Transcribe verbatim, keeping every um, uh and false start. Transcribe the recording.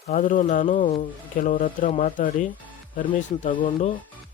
ಆದರೂ ನಾನು ಕೆಲವ್ರ ಹತ್ರ ಮಾತಾಡಿ ಪರ್ಮಿಷನ್ ತಗೊಂಡು.